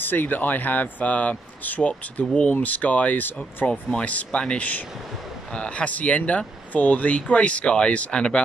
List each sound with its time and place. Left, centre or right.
0.0 s speech: left
4.0 s speech: left